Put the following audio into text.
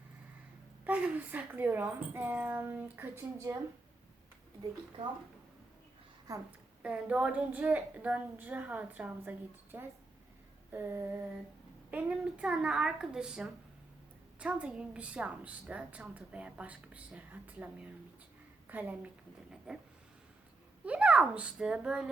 Ben de bunu saklıyorum. Kaçıncı? Bir dakika. Ha, dördüncü hatıramıza geçeceğiz. Benim bir tane arkadaşım çanta gibi bir şey almıştı. Çanta veya başka bir şey, hatırlamıyorum hiç. Kalemlik midir nedir? Yeni almıştı. Böyle.